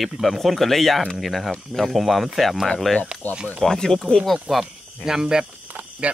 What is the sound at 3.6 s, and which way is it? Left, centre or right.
Speech, centre.